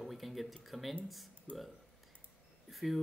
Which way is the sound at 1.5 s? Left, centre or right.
Left.